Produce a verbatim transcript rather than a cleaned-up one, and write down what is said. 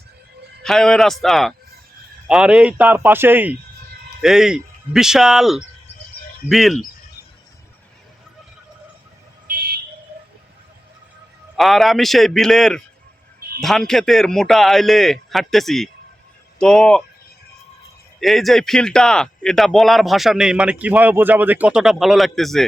Highway রাস্তা, আর এই তার পাশেই এই বিশাল বিল। আর আমি সেই বিলের ধান ক্ষেতের মোটা আইলে হাঁটতেছি। তো এই যে ফিলটা, এটা বলার ভাষা নেই, মানে কিভাবে বোঝাবো যে কতটা ভালো লাগতেছে।